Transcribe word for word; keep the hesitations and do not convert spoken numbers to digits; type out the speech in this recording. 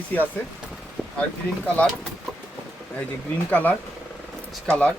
আছে। আর green colour, এই যে green colour colour.